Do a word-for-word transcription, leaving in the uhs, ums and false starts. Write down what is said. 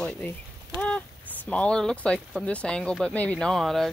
Slightly ah, smaller, looks like from this angle, but maybe not.